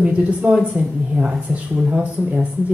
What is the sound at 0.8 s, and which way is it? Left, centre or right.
Speech, right.